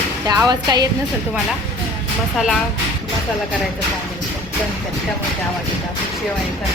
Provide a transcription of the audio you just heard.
त्या आवाज काय येत नसेल तुम्हाला. मसाला मसाला करायचा चांगलं, त्यामुळे ते आवाज येतो. आपण शेवाय.